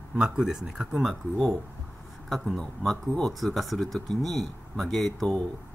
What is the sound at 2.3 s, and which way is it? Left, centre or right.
Speech, centre.